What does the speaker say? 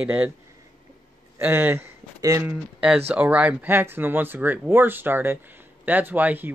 In as Orion Pax, and then once the Great War started, that's why he